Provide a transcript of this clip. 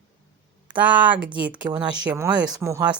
Так, дітки, вона ще має смугасте.